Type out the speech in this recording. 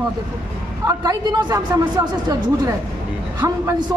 महोदय को, और कई दिनों से हम समस्याओं से जूझ रहे हैं। हम।